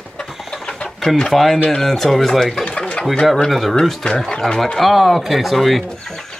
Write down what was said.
Couldn't find it, and so it was like, we got rid of the rooster. I'm like, oh, okay, so we